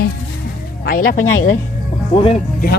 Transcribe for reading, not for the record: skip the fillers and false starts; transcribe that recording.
ไปแล้วพ่อใหญ่เอ้ย โอ้เป็น